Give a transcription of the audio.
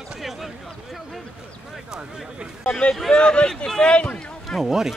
Midfield, let's defend. Oh, whitey.